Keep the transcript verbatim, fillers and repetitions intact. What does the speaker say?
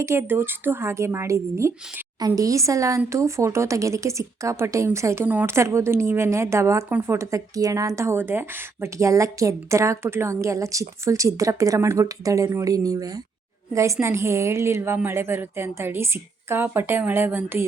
ಹೇಗೆ ದೋಚ್ತು ಹಾಗೆ ಮಾಡಿದ್ದೀನಿ. ಆ್ಯಂಡ್ ಈ ಸಲ ಅಂತೂ ಫೋಟೋ ತೆಗೆಯೋದಕ್ಕೆ ಸಿಕ್ಕಾಪಟ್ಟೆ ಹಿಂಸೆ ಆಯಿತು. ನೋಡ್ತಾ ಇರ್ಬೋದು ನೀವೇ, ದಬಾಕೊಂಡು ಫೋಟೋ ತೆಗಿಯೋಣ ಅಂತ ಹೋದೆ, ಬಟ್ ಎಲ್ಲ ಕೆದ್ರಾಕ್ಬಿಟ್ಲು ಹಂಗೆ, ಎಲ್ಲ ಚಿತ್ ಫುಲ್ ಚಿದ್ರ ಪಿದ್ರ ಮಾಡಿಬಿಟ್ಟಿದ್ದಾಳೆ ನೋಡಿ ನೀವೇ. ಗೈಸ್, ನಾನು ಹೇಳಲಿಲ್ವಾ ಮಳೆ ಬರುತ್ತೆ ಅಂತ ಹೇಳಿ? ಸಿಕ್ಕಾಪಟ್ಟೆ ಮಳೆ ಬಂತು.